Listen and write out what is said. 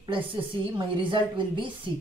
Plus C, my result will be C.